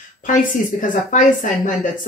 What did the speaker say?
Pisces, because a fire sign man that